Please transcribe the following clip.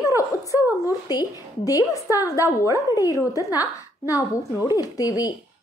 ದೇವರ ಉತ್ಸವ ಮೂರ್ತಿ ದೇವಸ್ಥಾನದ ಒಳಗಡೆ ಇರೋದನ್ನ ನಾವು ನೋಡಿರ್ತೀವಿ.